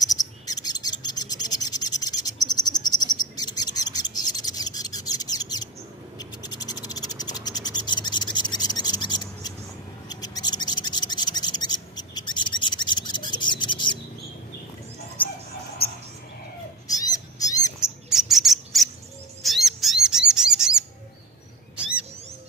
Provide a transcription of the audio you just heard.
(no speech)